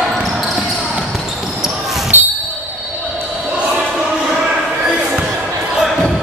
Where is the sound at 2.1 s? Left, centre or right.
Right.